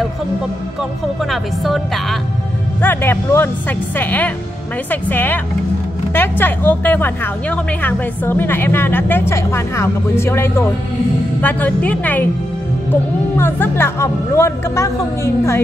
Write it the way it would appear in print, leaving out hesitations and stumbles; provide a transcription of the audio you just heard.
Không có con nào phải sơn cả. Rất là đẹp luôn, sạch sẽ, máy sạch sẽ. Test chạy ok hoàn hảo nhá. Hôm nay hàng về sớm nên là em Lan đã test chạy hoàn hảo cả buổi chiều đây rồi. Và thời tiết này cũng rất là ẩm luôn, các bác không nhìn thấy.